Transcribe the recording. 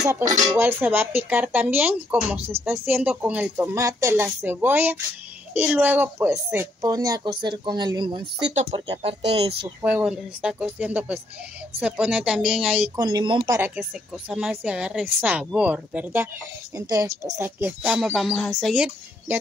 Pues igual se va a picar también, como se está haciendo con el tomate, la cebolla, y luego pues se pone a cocer con el limoncito, porque aparte de su fuego donde se está cociendo, pues se pone también ahí con limón para que se cosa más y agarre sabor, ¿verdad? Entonces pues aquí estamos, vamos a seguir. Ya.